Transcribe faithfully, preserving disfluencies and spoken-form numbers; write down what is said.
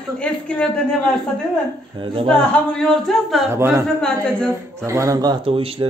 Eskilerde ne varsa değil mi? Biz He, sabahına- daha hamur yoğuracağız da Sabahına- gözleme açacağız. Sabahın kalktı o işler.